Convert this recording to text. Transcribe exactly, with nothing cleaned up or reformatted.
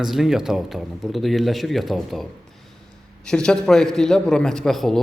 Mənzilin yataq otağına. Burada da yerləşir yataq otağı. Şirkət proyekti ilə bura mətbəx olub.